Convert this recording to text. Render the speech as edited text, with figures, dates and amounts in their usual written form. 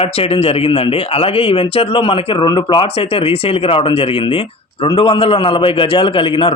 చేయడం జరిగిందండి. అలాగే ఈ వెంచర్లో మనకి 2 ప్లాట్స్ అయితే రీసేల్కి రావడం జరిగింది. 240 గజాలు కలిగిన